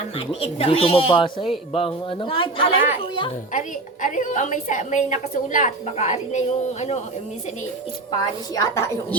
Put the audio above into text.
Hindi ko mabasa eh. Iba ang ano. Kahit alin, kuya. Ari ho, ang may nakasulat. Baka ari na yung ano, minsan eh, Spanish yata yung.